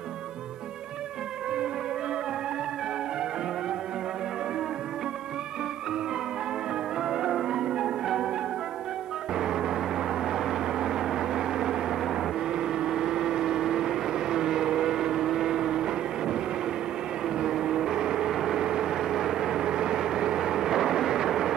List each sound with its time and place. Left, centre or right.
7.0 s music: right
9.3 s vehicle: right